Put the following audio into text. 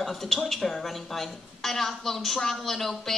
Of the torchbearer running by At Athlone Travel in Oak Bay.